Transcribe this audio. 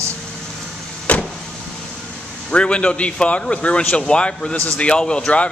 Rear window defogger with rear windshield wiper. This is the all-wheel drive.